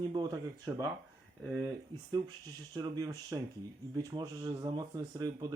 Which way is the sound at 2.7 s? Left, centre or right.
Centre.